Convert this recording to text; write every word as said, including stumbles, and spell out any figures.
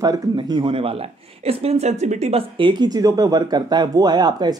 फर्क नहीं होने वाला है। स्पिन सेंसिटिविटी बस एक ही चीजों पे वर्क करता है, वो है आपका।